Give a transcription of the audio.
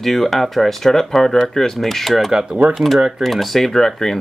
Do after I start up PowerDirector is make sure I got the working directory and the save directory and